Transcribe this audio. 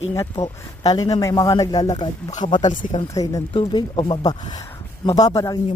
Ingat po, lalo na may mga naglalakad, baka matalsikan kayo ng tubig o mababa ang inyong.